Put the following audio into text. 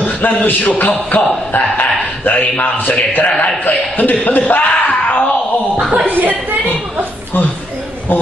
난 너 싫어. 가, 가. 너희 마음속에 들어갈 거야. 안 돼, 안 돼. 아! 얘 때리고 갔어.